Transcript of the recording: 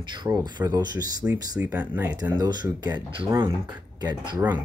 Controlled, for those who sleep, sleep at night, and those who get drunk, get drunk.